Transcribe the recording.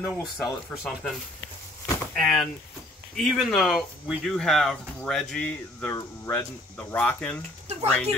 Then we'll sell it for something. And even though we do have Reggie, the Rockin'